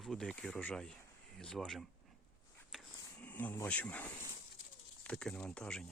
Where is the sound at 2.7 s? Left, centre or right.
Centre.